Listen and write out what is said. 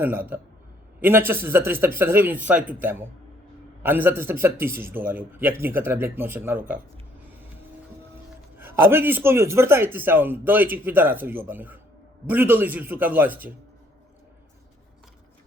Не надо. І на часы за 350 гривень з сайту Тему. А не за 350 тисяч доларів, як некоторые, блядь, носять на руках. А ви, військові, звертаєтеся он до этих підарасів йобаних. Блюдолизів, сука, власті.